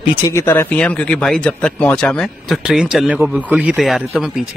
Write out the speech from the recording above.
पीछे की तरफ ही हम, क्योंकि भाई जब तक पहुंचा मैं तो ट्रेन चलने को बिल्कुल ही तैयार थी, तो मैं पीछे।